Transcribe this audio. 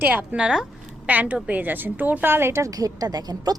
আপনারা প্যান্টও পেয়ে যাচ্ছেন। টোটাল এটার ঘেরটা দেখেন।